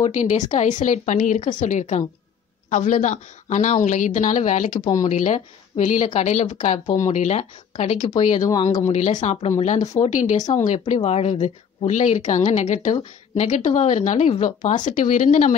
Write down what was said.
14 டேஸ்க்கு ஐசோலேட் பண்ணி இருக்க சொல்லியிருக்காங்க, அவ்வளோதான். ஆனால் அவங்கள இதனால் வேலைக்கு போக முடியல, வெளியில் கடையில் போக முடியல, கடைக்கு போய் எதுவும் வாங்க முடியல, சாப்பிட முடியல. அந்த 14 டேஸும் அவங்க எப்படி வாழுறது? உள்ளே இருக்காங்க, நெகட்டிவாக இருந்தாலும் இவ்வளோ பாசிட்டிவ் இருந்து நம்ம.